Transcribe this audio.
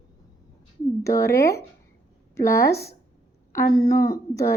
ದೊರೆ ಪ್ಲಸ್ ಹಣ್ಣು.